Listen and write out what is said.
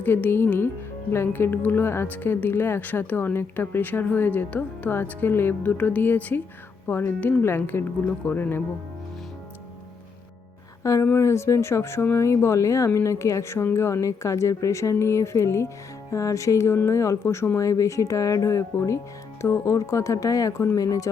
আজকে দিইনি ব্ল্যাঙ্কেটগুলো, আজকে দিলে একসাথে অনেকটা প্রেশার হয়ে যেত, তো আজকে লেপ দুটো দিয়েছি, পরের দিন ব্ল্যাঙ্কেটগুলো করে নেব। আর আমার হাজব্যান্ড সবসময়ই বলে আমি নাকি একসঙ্গে অনেক কাজের প্রেশার নিয়ে ফেলি, আর সেই জন্যই অল্প সময়ে বেশি টায়ার্ড হয়ে পড়ি। তো ওর কথাটাই এখন মেনে।